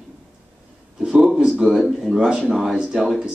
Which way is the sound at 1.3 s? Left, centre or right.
Centre.